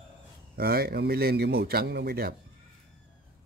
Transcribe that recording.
Đấy, nó mới lên cái màu trắng nó mới đẹp.